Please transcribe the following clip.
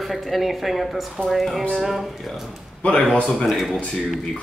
Perfect anything at this point, you know? Yeah. But I've also been able to be